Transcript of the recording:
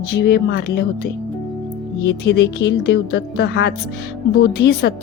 जीवे मारले होते. येथे देखील देवदत्त हाच बोधिसत्व.